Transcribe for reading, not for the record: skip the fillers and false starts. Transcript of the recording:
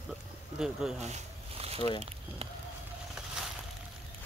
លើករួចហើយ។ រួចហើយ។